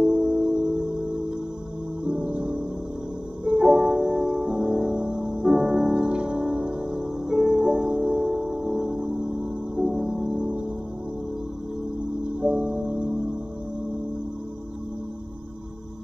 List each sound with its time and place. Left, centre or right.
0.0 s music: centre
2.0 s music: right
12.3 s music: centre